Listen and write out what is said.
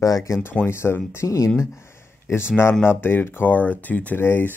Back in 2017. It's not an updated car to today.